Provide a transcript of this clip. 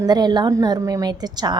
అందరు ఎలా ఉన్నారు? మేమైతే చాలా.